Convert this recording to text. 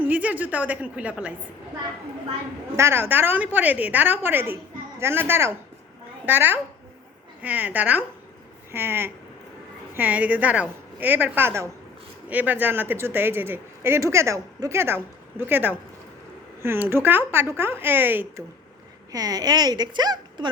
নিজের জুতাও দেখেন খুলে ফেলাইছে। দাঁড়াও দাঁড়াও, আমি পরে দিই, দাঁড়াও পরে দিই। জান্নাত দাঁড়াও দাঁড়াও, হ্যাঁ দাঁড়াও, হ্যাঁ হ্যাঁ এদিকে দাঁড়াও। এবার পা দাও, এবার জান্নাতের জুতা এই যে এই যে ঢুকে দাও, ঢুকে দাও, ঢুকে দাও, ঢুকাও, পা ঢুকাও, এই তো, হ্যাঁ এই দেখছো তোমার।